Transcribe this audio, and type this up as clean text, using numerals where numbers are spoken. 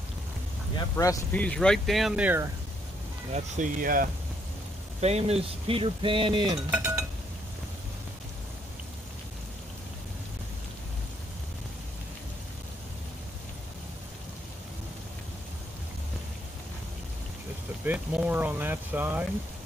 Yep, recipe's right down there. That's the famous Peter Pan Inn. Just a bit more on that side.